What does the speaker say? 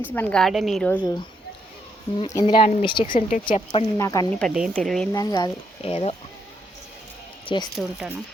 మన గార్డెన్ ఈరోజు ఇందులో అన్ని మిస్టేక్స్ ఉంటే చెప్పండి. నాకు అన్ని పెద్ద ఏం తెలివైందని కాదు, ఏదో చేస్తూ ఉంటాను.